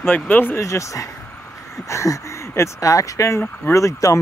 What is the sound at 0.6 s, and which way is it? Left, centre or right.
Speech, left.